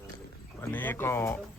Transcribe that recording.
วันนี้ก็